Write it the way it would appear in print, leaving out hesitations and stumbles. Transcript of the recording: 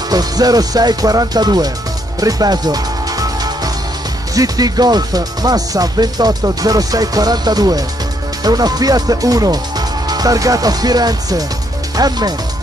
0642. Ripeto, GT Golf Massa 280642 è una Fiat Uno targata Firenze M.